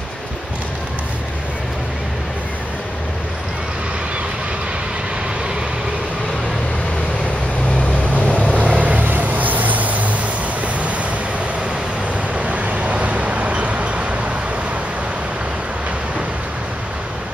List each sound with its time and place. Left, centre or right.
8.1 s vehicle: left
8.5 s vehicle: right
12.4 s vehicle: right